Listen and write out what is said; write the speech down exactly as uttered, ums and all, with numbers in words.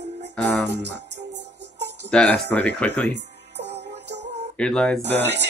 Um, that escalated quickly. Here lies the...